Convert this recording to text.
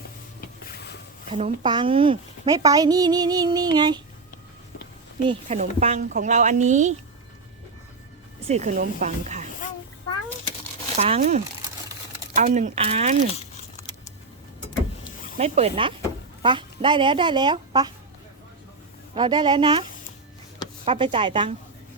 ขนมปัง ไม่ไปนี่นี่นี่นี่ไง นี่ขนมปังของเราอันนี้ซื้อขนมปังค่ะ ปัง ปัง เอาหนึ่งอัน ไม่เปิดนะไปะได้แล้วได้แล้วไปะเราได้แล้วนะไปจ่ายตังค์